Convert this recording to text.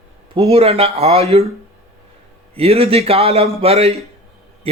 பூரண ஆயுள், இறுதி காலம் வரை.